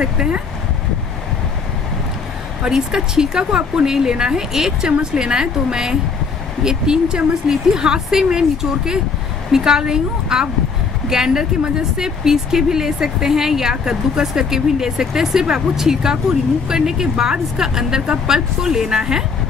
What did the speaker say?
सकते हैं। और इसका छिलका को आपको नहीं लेना है, 1 चम्मच लेना है। तो मैं ये 3 चम्मच ली थी, हाथ से ही मैं निचोड़ के निकाल रही हूँ। आप ग्राइंडर की मदद से पीस के भी ले सकते हैं या कद्दूकस करके भी ले सकते हैं। सिर्फ आपको छिलका को रिमूव करने के बाद इसका अंदर का पल्प को लेना है।